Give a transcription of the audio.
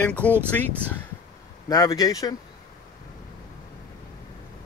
And cooled seats, navigation.